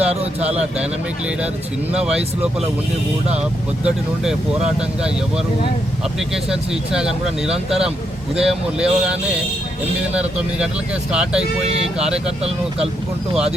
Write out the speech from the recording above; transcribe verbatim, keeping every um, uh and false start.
గారు చాలా dynamic leader. చిన్న వయసు లోపల ఉండి కూడా పొద్దటి నుండే పోరాటంగా ఎవరు అప్లికేషన్స్ ఇచ్చినా కానీ కూడా నిరంతరం ఉదయం లేవగానే ఎనిమిదిన్నర తొమ్మిది గంటలకే స్టార్ట్ అయిపోయి కార్యకర్తలను కలుపుకుంటూ. అది.